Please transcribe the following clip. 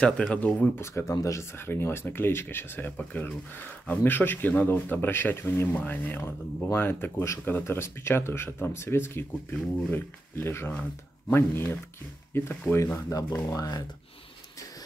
50-х годов выпуска, там даже сохранилась наклеечка, сейчас я покажу. А в мешочке надо вот обращать внимание. Вот бывает такое, что когда ты распечатаешь, а там советские купюры лежат, монетки. И такое иногда бывает.